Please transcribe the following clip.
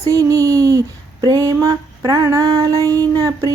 ప్రేమ ప్రాణాలైన.